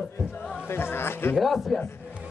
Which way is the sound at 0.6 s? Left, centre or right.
Left.